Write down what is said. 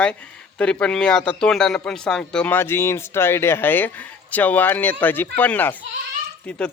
तरी पण मी आता तोंडानं पण सांगतो, माझी इन्स्टा ID आहे चव्हाण नेताजी 50. तिथं.